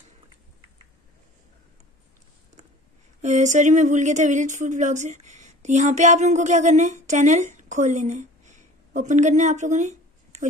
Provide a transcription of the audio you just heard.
Sorry मैं भूल गया था, village food vlogs है। तो यहाँ पे आप लोगों को क्या करना है, चैनल खोल लेना है, ओपन करना है आप लोगों ने। और